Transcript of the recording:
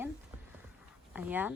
Ayan.